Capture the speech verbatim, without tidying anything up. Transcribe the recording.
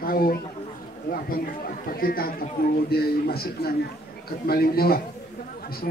Tao apan agpakita tapno di masiknan ket maliwliwa.